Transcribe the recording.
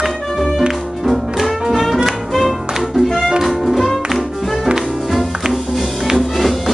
(no speech)